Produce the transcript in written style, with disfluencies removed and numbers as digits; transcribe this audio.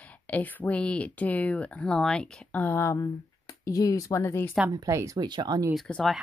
If we do like use one of these stamping plates which are unused, because I